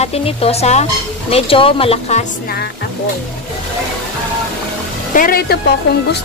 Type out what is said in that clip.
Natin ito sa medyo malakas na apoy. Pero ito po, kung gusto